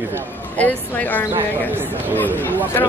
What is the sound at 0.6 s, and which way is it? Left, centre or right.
Speech, left.